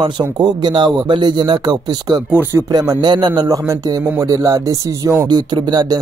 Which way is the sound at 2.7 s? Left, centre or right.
Right.